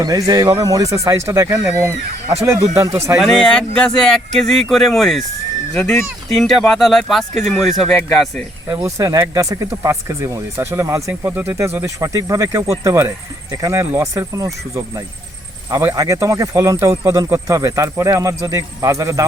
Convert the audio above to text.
এই যে এইভাবে মরিচের সাইজটা দেখেন এবং আসলে দুর্দান্ত সাইজ। মানে এক গাছে 1 কেজি করে মরিচ, যদি 3টা বাতাল হয় 5 কেজি মরিচ হবে এক গাছে। তাই বুঝছেন, এক গাছে কিন্তু 5 কেজি মরিচ। আসলে মালচিং পদ্ধতিতে যদি সঠিকভাবে কেউ করতে পারে, এখানে লসের কোনো সুযোগ নাই। আবার আগে তোমাকে ফলনটা উৎপাদন করতে হবে, তারপরে আমার যদি বাজারে দাম।